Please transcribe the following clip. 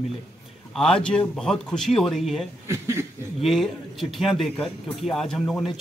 मिले। आज बहुत खुशी हो रही है ये चिट्ठियां देकर, क्योंकि आज हम लोगों ने।